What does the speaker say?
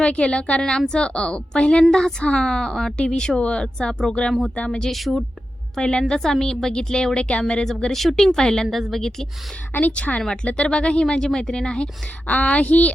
केलं, कारण आमचं पहिल्यांदाच हा TV शोचा प्रोग्राम होता, म्हणजे शूट पहिल्यांदाच आम्ही बघितले, एवढे कॅमेरेज वगैरे शूटिंग पहिल्यांदाच बघितली आणि छान वाटलं. तर बघा, ही माझी मैत्रीण आहे. ही.